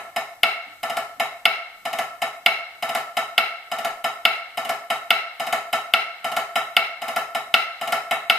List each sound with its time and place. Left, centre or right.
0.1 s wood block: centre